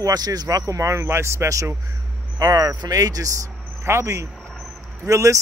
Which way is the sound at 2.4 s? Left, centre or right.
Right.